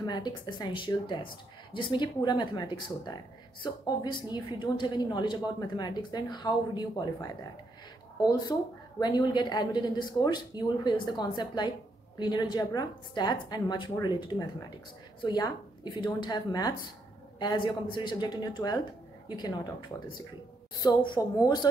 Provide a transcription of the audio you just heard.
Mathematics Essential Test, जिसमें कि पूरा mathematics होता है। So obviously if you don't have any knowledge about mathematics, then how would you qualify that? Also, when you will get admitted in this course, you will face the concept like linear algebra, stats and much more related to mathematics. So yeah, if you don't have maths as your compulsory subject in your 12th, you cannot opt for this degree. So for more such